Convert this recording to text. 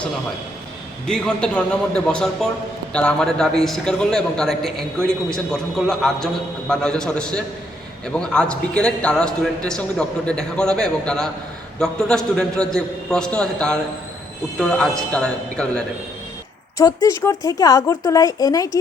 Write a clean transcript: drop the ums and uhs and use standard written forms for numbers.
হয়। 2 ঘন্টা ধর্নার মধ্যে বসার পর তারা আমাদের দাবি স্বীকার করলো এবং তারা একটা এনকোয়ারি কমিশন গঠন করলো 8 জন বা 9 জন সদস্যের। এবং আজ বিকেলে তারা স্টুডেন্টের সঙ্গে ডক্টরদের দেখা করাবে এবং তারা ডক্টররা স্টুডেন্টরা যে প্রশ্ন আছে তার উত্তর আজ তারা বিকালবেলা দেবে। ছত্তিশগড় থেকে আগরতলায় এনআইটি।